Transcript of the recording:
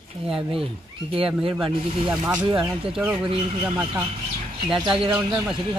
एह् ऐ भाई, कीती ऐ, मेहरबानी कीती जा, माफी होऐ ते चलो गरीब कुतै मासा लैता जेह्ड़ा उं'दा मसली।